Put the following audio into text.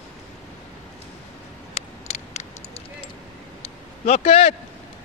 Lock it!